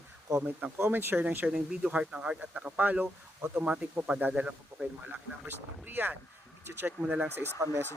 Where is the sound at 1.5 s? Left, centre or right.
Centre.